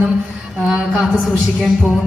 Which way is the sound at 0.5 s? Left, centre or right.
Centre.